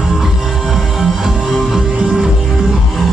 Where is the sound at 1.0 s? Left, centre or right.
Centre.